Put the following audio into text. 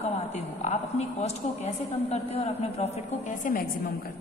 कमाते हो, आप अपनी कॉस्ट को कैसे कम करते हो और अपने प्रॉफिट को कैसे मैक्सिमम करते हो।